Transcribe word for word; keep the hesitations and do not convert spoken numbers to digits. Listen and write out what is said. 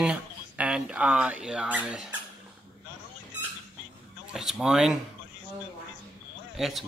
And, uh, yeah, it's mine. It's